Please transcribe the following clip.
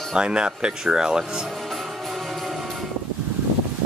Find that picture, Alex.